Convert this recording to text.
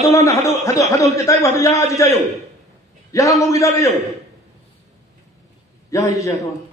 Hatüolan, hatüo ke taipu hatüo yaha ji ja yo. Yaha ngohpu kita le yo. Yaha ji ja hatüo.